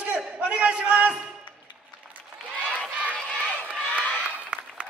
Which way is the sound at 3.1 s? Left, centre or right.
Centre.